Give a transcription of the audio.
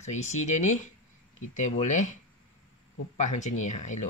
So isi dia ni kita boleh kupas macam ni, elok.